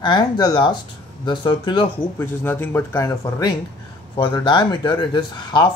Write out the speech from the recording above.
And the last, the circular hoop, which is nothing but kind of a ring. For the diameter, it is half